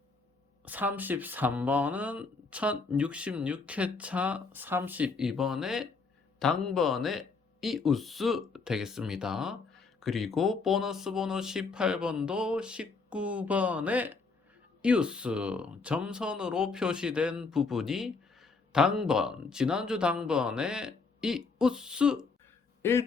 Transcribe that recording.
33번은 1066회차 32번의 당번의 이우수 되겠습니다. 그리고 보너스 번호 18번도 19번의 이우수, 점선으로 표시된 부분이 당번, 지난주 당번의 이우수.